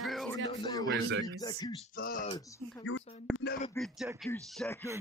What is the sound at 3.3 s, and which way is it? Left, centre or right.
Speech, left.